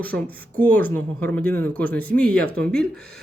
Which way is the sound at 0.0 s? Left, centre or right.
Centre.